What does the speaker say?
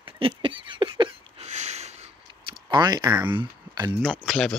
I am a not clever